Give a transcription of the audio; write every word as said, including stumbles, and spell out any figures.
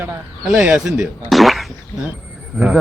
അല്ലേ യാസിന്റെയോ?